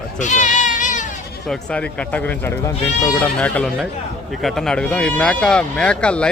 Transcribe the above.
చూసారు. సో ఒకసారి ఈ కట్ట గురించి అడుగుదాం. దీంట్లో కూడా మేకలు ఉన్నాయి. ఈ కట్టను అడుగుదాం. ఈ మేక.